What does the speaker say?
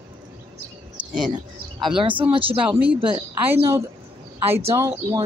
And I've learned so much about me, but I know I don't want